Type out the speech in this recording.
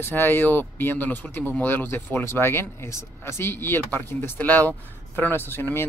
Se ha ido viendo en los últimos modelos de Volkswagen, es así, y el parking de este lado, freno de estacionamiento.